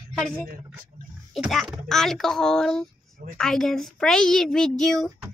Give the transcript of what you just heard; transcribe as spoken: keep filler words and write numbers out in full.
How is it? It's a alcohol. I gonna spray it with you.